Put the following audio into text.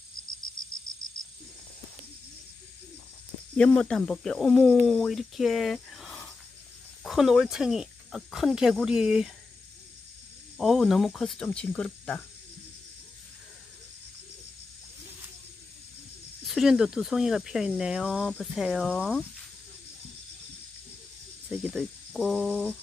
연못도 한번 볼게요. 어머, 이렇게 큰 올챙이, 큰 개구리. 어우, 너무 커서 좀 징그럽다. 수련도 두 송이가 피어 있네요. 보세요. 저기도 있고.